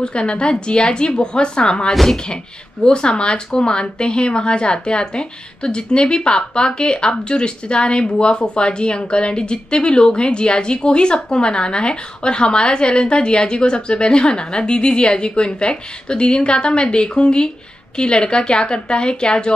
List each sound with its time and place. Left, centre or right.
0.0 s speech: left